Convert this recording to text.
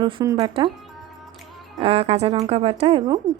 রসুন বাটা, কাঁচা লঙ্কা বাটা এবং